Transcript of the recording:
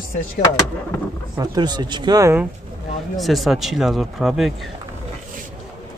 Сечка. Мотор сечка, 340 000 пробег.